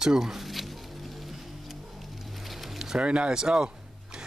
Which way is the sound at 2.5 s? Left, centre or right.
Centre.